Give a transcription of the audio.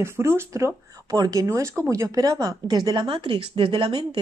Frustro porque no es como yo esperaba, desde la Matrix, desde la mente.